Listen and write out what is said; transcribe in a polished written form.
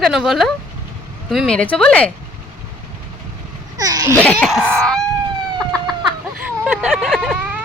কেন বলো? তুমি মেরেছো বলে? ব্যাস।